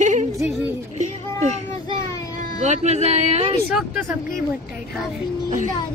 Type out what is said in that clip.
जी बड़ा मजा आया, बहुत मजा आया। इस वक्त तो सबके ही बहुत टाइट हाल है। नींद आ।